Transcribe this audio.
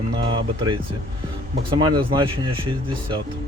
На батарейці. Максимальне значення 60.